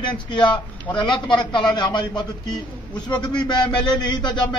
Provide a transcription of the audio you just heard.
किया और अल्लाह तबारक ताला ने हमारी मदद की। उस वक्त भी मैं एमएलए नहीं था जब मैं।